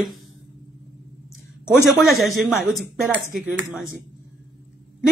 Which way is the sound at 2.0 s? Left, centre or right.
Centre.